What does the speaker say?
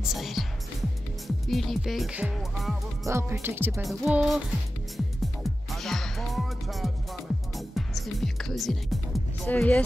Inside, really big, well protected by the wall. Yeah, it's gonna be a cozy night. So yes.